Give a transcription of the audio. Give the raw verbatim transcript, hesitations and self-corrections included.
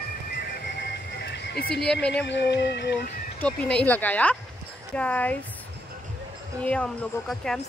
इसीलिए मैंने वो वो टोपी नहीं लगाया। गाइस ये हम लोगों का कैंप।